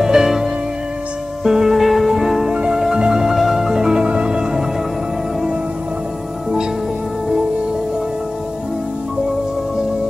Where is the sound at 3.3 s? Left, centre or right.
Centre.